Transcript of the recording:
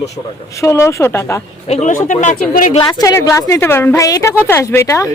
1600 টাকা। এগুলোর সাথে ম্যাচিং করে গ্লাস চাইলে গ্লাস নিতে পারবেন। ভাই এটা কত আসবে? এটা?